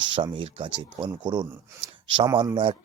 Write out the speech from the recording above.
গোস্বামীর কাছে ফোন করুন। সামান্য।